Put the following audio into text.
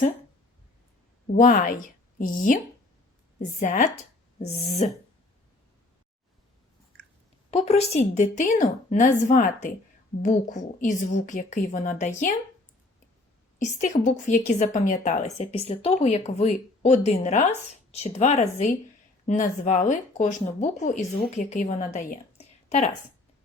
Y, Y, Z, Z. Попросіть дитину назвати букву і звук, який вона дає, із тих букв, які запам'яталися, після того, як ви один раз чи два рази назвали кожну букву і звук, який вона дає. Тарас.